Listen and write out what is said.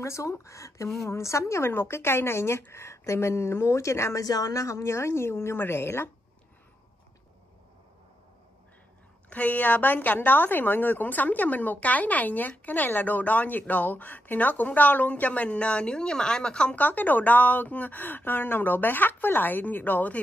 Nó xuống thì mình sắm cho mình một cái cây này nha. Thì mình mua trên Amazon, nó không nhớ nhiều nhưng mà rẻ lắm. Thì bên cạnh đó thì mọi người cũng sắm cho mình một cái này nha. Cái này là đồ đo nhiệt độ, thì nó cũng đo luôn cho mình. Nếu như mà ai mà không có cái đồ đo nồng độ pH với lại nhiệt độ thì.